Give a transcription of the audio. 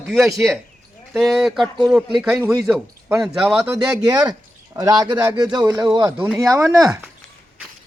ગયું છે તે કટકો રોટલી ખાઈને હુઈ જવું, પણ જવા તો દે ઘેર. રાગ રાગે જવું એટલે વાંધો નહીં આવે ને.